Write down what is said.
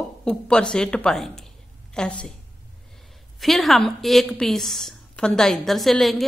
ऊपर से टपाएंगे ऐसे। फिर हम एक पीस फंदा इधर से लेंगे।